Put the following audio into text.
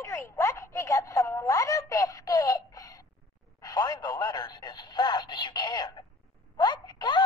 Let's dig up some letter biscuits. Find the letters as fast as you can. Let's go.